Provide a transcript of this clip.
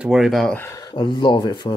To worry about a lot of it for.